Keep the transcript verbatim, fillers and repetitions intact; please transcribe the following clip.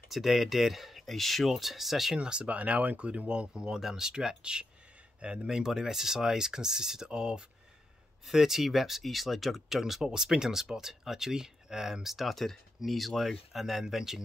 Today I did a short session, lasted about an hour, including one up and one down the stretch. And the main body of exercise consisted of thirty reps each leg, jog, jogging the spot, well, sprinting on the spot actually. Um, started knees low and then ventured.